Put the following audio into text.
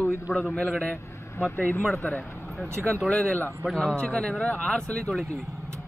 ಇದು ಬಿಡೋದು ಮೇಲ್ಗಡೆ, ಮತ್ತೆ ಇದು ಮಾಡ್ತಾರೆ, ಚಿಕನ್ ತೊಳೆಯೋದಿಲ್ಲ. ಬಟ್ ನಮ್ಮ ಚಿಕನ್ ಅಂದ್ರೆ 6 ಸಲ ತೊಳಿತೀವಿ.